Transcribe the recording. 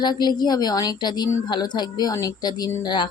রাখলে কী হবে, অনেকটা দিন ভালো থাকবে, অনেকটা দিন।